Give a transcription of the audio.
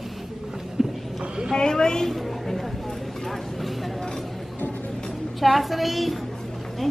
Haley. Chastity.